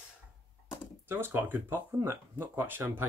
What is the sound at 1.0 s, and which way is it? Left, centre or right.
Speech, right.